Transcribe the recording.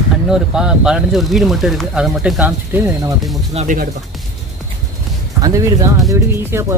இன்னொரு பழடைஞ்ச ஒரு வீடு மட்டும் இருக்குது, அதை மட்டும் காமிச்சிட்டு நம்ம அப்படியே முடிச்சிடலாம். அப்படியே காட்டுப்பா. அந்த வீடு தான். அந்த வீடுக்கு ஈஸியாக.